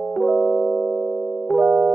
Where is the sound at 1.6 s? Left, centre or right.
Centre.